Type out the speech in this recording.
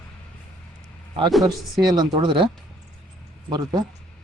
Akarsh CL ಅಂತ ಹೊಡೆದ್ರೆ ಬರುತ್ತೆ.